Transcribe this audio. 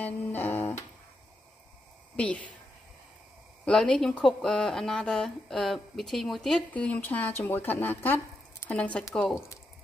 And beef. ឥឡូវនេះខ្ញុំ cook another វិធីមួយទៀតគឺខ្ញុំឆាជាមួយខាត់ណាកាត់ហើយនិងសាច់គោ។